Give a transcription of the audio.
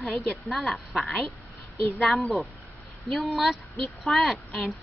Thể dịch nó là phải. Example: You must be quiet and.